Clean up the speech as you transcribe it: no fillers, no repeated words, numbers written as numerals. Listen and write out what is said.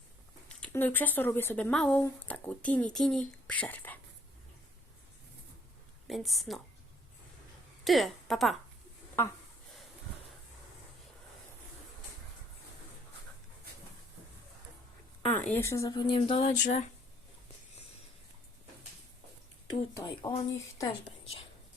No i przez to robię sobie małą, taką teeny teeny przerwę. Więc no. Tyle, papa. Pa. A, i jeszcze zapomniałem dodać, że tutaj o nich też będzie.